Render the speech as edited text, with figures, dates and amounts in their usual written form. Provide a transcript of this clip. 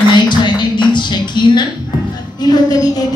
Naitwa Edith Shekina. Iluonga ni.